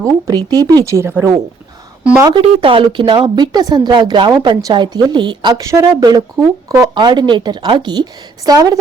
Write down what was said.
ಪ್ರೀತಿ ಬಿಜಿರವರು. ಮಾಗಡಿ ತಾಲೂಕಿನ ಬಿಟ್ಟಸಂದ್ರ ಗ್ರಾಮ ಪಂಚಾಯಿತಿಯಲ್ಲಿ ಅಕ್ಷರ ಬೆಳಕು ಕೋಆರ್ಡಿನೇಟರ್ ಆಗಿ.